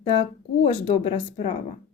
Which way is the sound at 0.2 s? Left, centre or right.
Left.